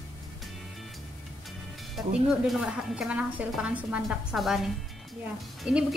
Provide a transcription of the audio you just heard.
Kita tengok dulu macam mana hasil tangan sumandak Sabah ni. Ya, ini